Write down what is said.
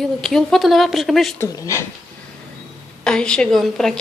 Aquilo, falta levar praticamente tudo, né? Aí chegando pra aqui.